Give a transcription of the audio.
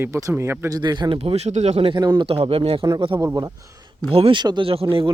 প্রথমেই আপনি যদি এখানে ভবিষ্যতে যখন এখানে উন্নত হবে, আমি এখনের কথা বলবো না, ভবিষ্যতে যখন এগুলো।